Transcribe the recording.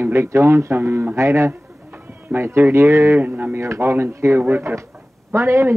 Blake Jones from Haida, my third year, and I'm your volunteer worker. My name is